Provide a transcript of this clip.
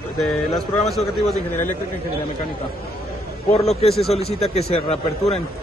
De los programas educativos de Ingeniería Eléctrica e Ingeniería Mecánica, por lo que se solicita que se reaperturen.